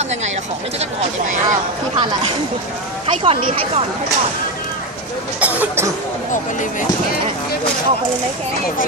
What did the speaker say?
ำยังไงล่ะของไม่จะออกยังไง อ้าวพี่พานละ ให้ก่อนดีให้ก่อนให้ก่อน ออกไปเลยไหม ออกไปเลยไหมแก?